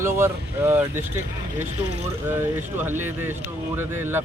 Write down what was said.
All over district ಎಷ್ಟು ಊರು, ಎಷ್ಟು ಹಳ್ಳಿ ಇದೆ, ಎಷ್ಟು ಊರಿದೆ ಎಲ್ಲ.